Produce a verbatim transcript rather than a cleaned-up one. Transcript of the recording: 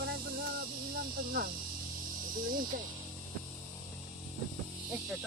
Ilan tengah. Ini.